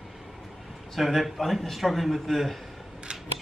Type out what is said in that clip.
So I think they're struggling with the.